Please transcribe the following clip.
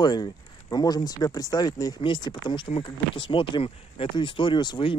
Мы можем себя представить на их месте, потому что мы как будто смотрим эту историю своими.